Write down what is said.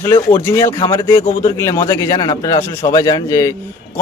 আসলে অরিজিনাল খামারে থেকে কবুতর কিনলে মজা কি জানেন? আপনারা আসলে সবাই জানেন যে।